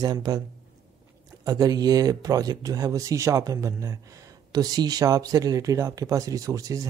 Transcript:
Example, अगर ये project जो है वो C# में बनना है तो C# से रिलेटेड आपके पास रिसोर्सेज।